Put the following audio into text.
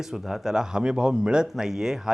सुद्धा त्याला हमीभाव मिळत नाहीये. हा.